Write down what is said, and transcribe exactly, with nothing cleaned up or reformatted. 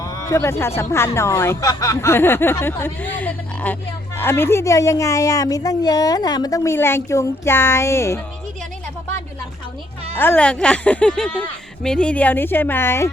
ช่วยประชาสัมพันธ์หน่อย คำตอบง่ายๆเลยมันมีที่เดียวค่ะ อ่ะมีที่เดียวยังไงอ่ะ มีตั้งเยอะนะมันต้องมีแรงจูงใจ มันมีที่เดียวนี่แหละเพราะบ้านอยู่หลังเขานี่ค่ะ เออเหรอคะ มีที่เดียวนี้ใช่ไหม